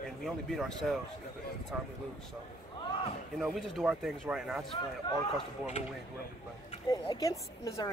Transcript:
And we only beat ourselves the time we lose. So, you know, we just do our things right, and I just feel like all across the board we'll win whoever we play. Against Missouri.